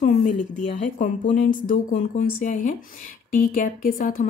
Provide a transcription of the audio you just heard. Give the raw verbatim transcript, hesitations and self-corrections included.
Form में लिख दिया है। कंपोनेंट्स दो कौन कौन से आए हैं, टी कैप के साथ।